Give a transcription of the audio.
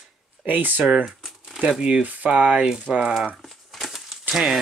Acer W510.